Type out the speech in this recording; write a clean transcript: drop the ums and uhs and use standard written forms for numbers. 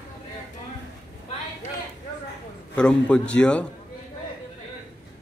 પરમ પૂજ્ય.